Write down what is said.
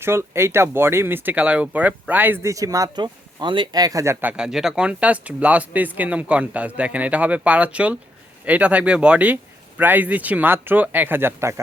এইটা বডি মিষ্টি কালারের উপরে। প্রাইস দিচ্ছি মাত্র অনলি 1000 টাকা। যেটা contrast blouse piece কিন্তু কন্ট্রাস্ট। দেখেন এটা হবে পাড়াচল, এটা থাকবে বডি। প্রাইস দিচ্ছি মাত্র 1000 টাকা।